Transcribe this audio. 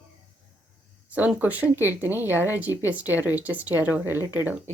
So ಒಂದು question ಕೇಳ್ತೀನಿ, ಯಾರ್ಯಾರು GPSTR, HSTR related.